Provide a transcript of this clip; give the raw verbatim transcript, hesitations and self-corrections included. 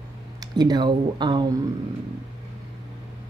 You know, um,